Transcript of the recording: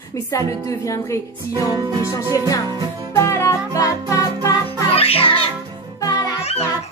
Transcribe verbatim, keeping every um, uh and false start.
Mais ça le deviendrait si on ne changeait rien.